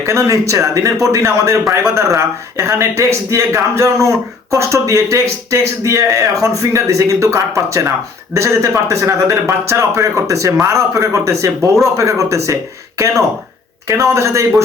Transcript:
কেন নিচ্ছে না? দিনের পর দিন আমাদের ভাইবাদাররা এখানে ট্যাক্স দিয়ে গাম জড়ানো কষ্ট দিয়ে ট্যাক্স ট্যাক্স দিয়ে এখন ফিঙ্গার দিছে, কিন্তু কার্ড পাচ্ছে না, দেশে যেতে পারতেছে না। তাদের বাচ্চারা অপেক্ষা করতেছে, মারা অপেক্ষা করতেছে, বউরা অপেক্ষা করতেছে। কেন কেন আমাদের সাথে এই?